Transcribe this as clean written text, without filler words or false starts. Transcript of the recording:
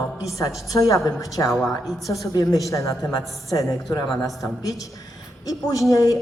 Pisać, co ja bym chciała i co sobie myślę na temat sceny, która ma nastąpić. I później.